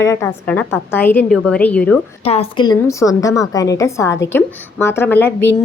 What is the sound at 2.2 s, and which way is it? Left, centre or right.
A woman's voice, left.